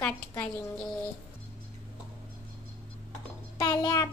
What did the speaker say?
Cut करेंगे। पहले आप।